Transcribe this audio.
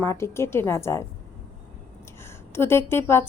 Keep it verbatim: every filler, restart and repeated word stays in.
মাটি কেটে না যায়। তো দেখতেই পাচ্ছেন।